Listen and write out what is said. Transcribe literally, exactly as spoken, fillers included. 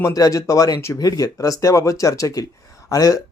मंत्री अजित पवार यांची भेट घेत रस्त्याबाबत चर्चा केली आणि.